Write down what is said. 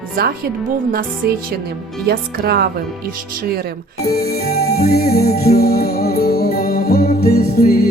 Захід був насиченим, яскравим і щирим. Виряджала мати.